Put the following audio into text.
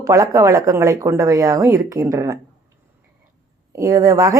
பழக்க வழக்கங்களை கொண்டவையாகவும் இருக்கின்றன. இது வகை.